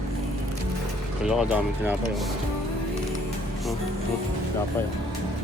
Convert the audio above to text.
Wala ka daming tinapay oh. Oh, tinapay oh.